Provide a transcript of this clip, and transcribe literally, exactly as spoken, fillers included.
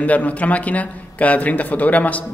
Nuestra máquina cada treinta fotogramas.